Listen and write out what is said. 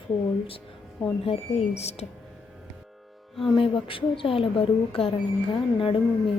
Folds on her waist. ఆమె వక్షోజాల బరువు కారణంగా నడుము మీద.